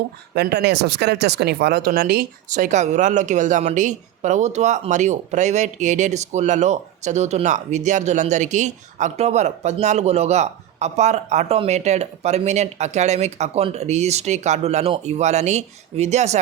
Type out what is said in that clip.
వెంటనే సబ్స్క్రైబ్ చేసుకుని follow అవుతుండండి. So ఇక వివరాల్లోకి వెళ్దామండి. ప్రభుత్వ మరియు ప్రైవేట్ ఎయిడెడ్ స్కూళ్ళలో చదువుతున్న విద్యార్థులందరికీ October 14లోగా APAAR automated permanent academic account registry కార్డులను ఇవ్వాలని విద్యాశాఖ.